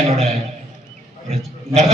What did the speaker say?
என்னோட ஒரு இந்த இடத்துல.